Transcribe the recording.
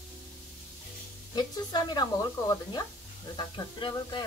배추쌈이랑 먹을 거거든요. 여기다 곁들여 볼게요.